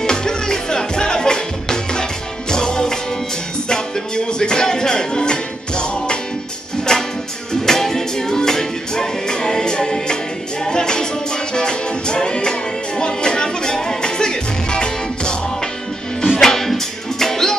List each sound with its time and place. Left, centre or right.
0.0 s music: left
6.8 s music: centre
16.3 s music: centre